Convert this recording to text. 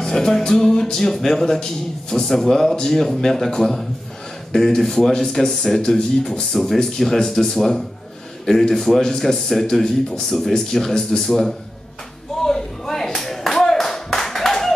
C'est pas le tout de dire merde à qui, faut savoir dire merde à quoi. Et des fois jusqu'à cette vie pour sauver ce qui reste de soi. Et des fois jusqu'à cette vie pour sauver ce qui reste de soi. Ouais.